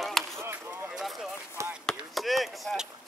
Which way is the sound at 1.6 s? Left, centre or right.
Right.